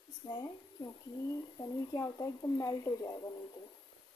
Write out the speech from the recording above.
इसमें, क्योंकि पनीर क्या होता है एकदम मेल्ट हो जाएगा नहीं तो।